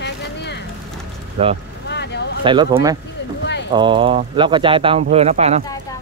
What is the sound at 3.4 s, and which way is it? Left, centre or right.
Clip-clop, left.